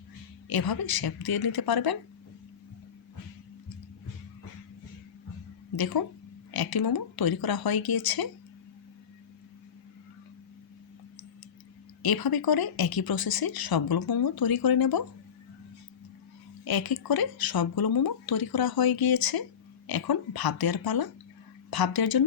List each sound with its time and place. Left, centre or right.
0.4 s speech: left
5.7 s speech: left
12.0 s speech: left
16.6 s speech: left